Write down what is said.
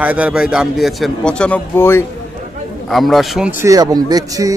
হায়দার ভাই দাম দিয়েছেন 95। আমরা শুনছি এবং দেখছি।